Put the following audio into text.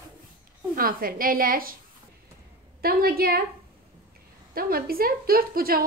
Afərin, əyləş. Damla, gəl. Damla, bizə 4 bucaq.